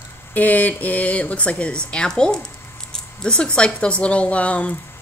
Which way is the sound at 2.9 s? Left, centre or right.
Centre.